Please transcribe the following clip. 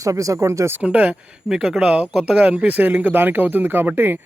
Office account చేసుకుంటే మీకు అక్కడ కొత్తగా ఎన్పిసిఐ లింక్ దానికి అవుతుంది కాబట్టి.